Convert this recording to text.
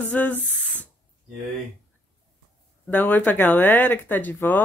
E aí? Dá um oi pra galera que tá de volta.